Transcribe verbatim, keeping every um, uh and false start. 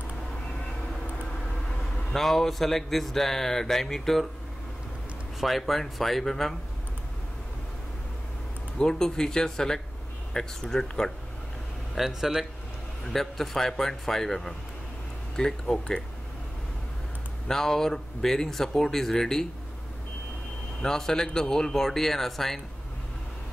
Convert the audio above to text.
Now select this di- diameter five point five millimeters. Go to feature, select extruded cut and select depth five point five millimeters. Click OK. Now our bearing support is ready. Now select the whole body and assign